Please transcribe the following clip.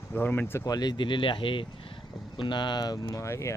गव्हर्मेंटचं college दिलेले आहे. पुन्हा.